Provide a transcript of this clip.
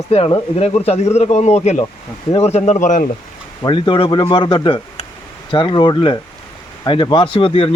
അവസ്ഥയാണ്. ഇതിനെക്കുറിച്ച് അധികൃതരൊക്കെ വന്ന് നോക്കിയല്ലോ, ഇതിനെക്കുറിച്ച് എന്താണ് പറയാനുള്ളത്? വള്ളിത്തോട് പുലമ്പാറത്തട്ട് ചരൽ റോഡിൽ അതിന്റെ പാർശ്വത്തിൽ.